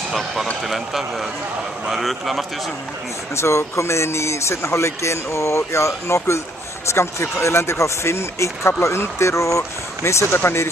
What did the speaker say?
Alltaf bara til enda þegar maður er upplifað margt í þessu. En svo komið inn í seinni hálfleikinn og já, nokkuð skammt þið lendið hvað 5-1 kafla undir og missið þetta hvað niður í.